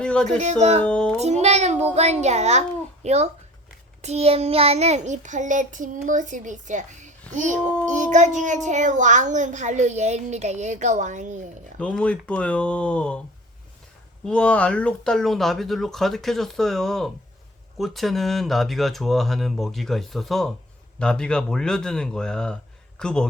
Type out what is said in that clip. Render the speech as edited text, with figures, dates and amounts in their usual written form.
나비가 그리고 됐어요. 뒷면은 뭐가 있는지 알아? 요 뒤면은 이 벌레 뒷모습이 있어요. 이거 중에 제일 왕은 바로 얘입니다. 얘가 왕이에요. 너무 이뻐요. 우와, 알록달록 나비들로 가득해졌어요. 꽃에는 나비가 좋아하는 먹이가 있어서 나비가 몰려드는 거야. 그 먹이.